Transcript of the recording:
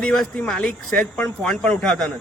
દિવસથી માલિક સહેજ પણ ફોન પણ ઉઠાવતા નથી.